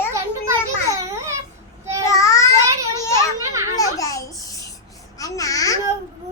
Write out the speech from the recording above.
அண்ணா.